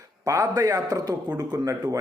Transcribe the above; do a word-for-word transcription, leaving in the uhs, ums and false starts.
పాదయాత్రతో కూడుకున్నటువంటి.